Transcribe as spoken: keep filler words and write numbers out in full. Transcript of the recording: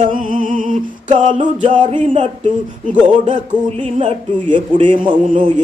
కాలు జారినట్టు, గోడ కూలినట్టు, ఎప్పుడేమౌనో.